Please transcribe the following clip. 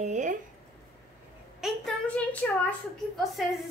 Então, gente, eu acho que vocês